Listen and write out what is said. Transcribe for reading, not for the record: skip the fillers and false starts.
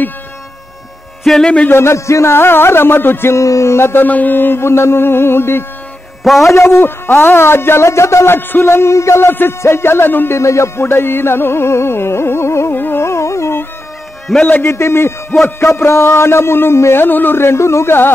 చెలిమిజొనర్చినారమటు చిన్నతనంబున నుండి పాయవు ఆ జలజత లక్షులంగల శయ్యల నుండిన ఎప్పుడైనను మెలగితిమి ఒక్క ప్రాణమును మేనులు రెండునుగా.